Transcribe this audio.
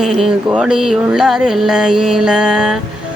கோடியுள்ளார் எல்லையில.